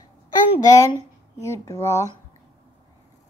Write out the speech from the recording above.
And then you draw.